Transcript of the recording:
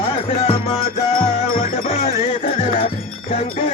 आश्रमाचा वटबावे सजला शंकर.